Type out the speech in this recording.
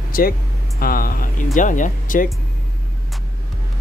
Cek. Nah, ini jalan ya, cek.